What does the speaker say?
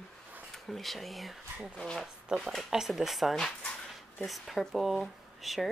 Let me show you. The light. I said the sun. This purple shirt.